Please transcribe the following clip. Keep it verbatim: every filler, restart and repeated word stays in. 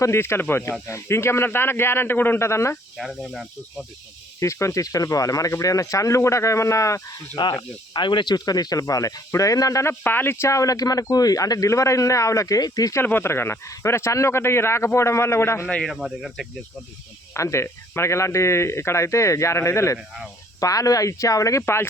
తీసుకెళ్ళిపోవచ్చు. ఇంకేమన్నా దానికి గ్యారంటీ కూడా ఉంటుందన్న? గ్యారంటీ చూసుకొని తీసుకొని పోవాలి. తీసుకొని తీసుకెళ్ళిపోవాలి. మనకి ఇప్పుడు ఏమైనా చండ్లు కూడా ఏమన్నా ఆ, చెక్ చేసుకో. అవి కూడా చూసుకొని తీసుకెళ్ళిపోవాలి. ఇప్పుడు ఏంటంటే పాలు ఇచ్చే ఆవులకి మనకు అంటే డెలివరీ అయిన ఆవులకి తీసుకెళ్ళిపోతారు కన్నా, ఏమైనా చన్ను ఒకటి రాకపోవడం వల్ల కూడా? ఏమన్నా ఈడ మా దగ్గర చెక్ చేసుకొని తీసుకొని పోవాలి. అంతే, మనకి ఎలాంటి ఇక్కడ అయితే గ్యారంటీ అయితే లేదు. ఆ, పాలు ఇచ్చే ఆవులకి పాలు.